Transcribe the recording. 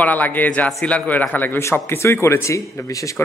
করা লাগে, যা সিলার করে রাখা লাগে, সব কিছুই করেছি। বিশেষ করে।